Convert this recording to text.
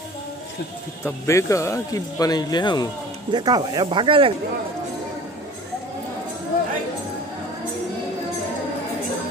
तब्बे का कि बनैले हम। देखा भाई, अब भागे लगे।